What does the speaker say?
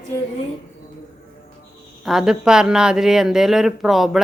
അത് പറഞ്ഞ അതിൽ എന്തെങ്കിലും ഒരു പ്രോബ്ലം.